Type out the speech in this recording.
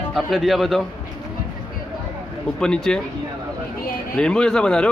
आपका दिया बताओ, ऊपर नीचे रेनबो जैसा बना रहे हो।